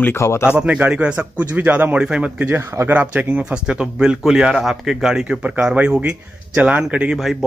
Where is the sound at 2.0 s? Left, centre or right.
Centre.